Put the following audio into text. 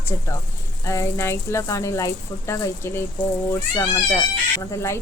കേട്ടോ. നൈറ്റിലൊക്കെ ആണെങ്കിൽ ലൈറ്റ് ഫുഡാണ് കഴിക്കൽ. ഇപ്പോൾ ഓട്സ് അങ്ങനത്തെ ലൈറ്റ്.